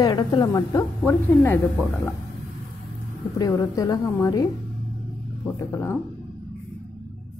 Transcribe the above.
இடத்துல மட்டும் ஒரு சின்ன இது போடலாம். இப்படி ஒரு திலகம் மாதிரி போட்டுக்கலாம்.